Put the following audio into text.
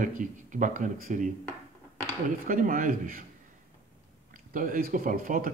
Aqui, que bacana que seria. Pô, ia ficar demais, bicho. Então é isso que eu falo, falta.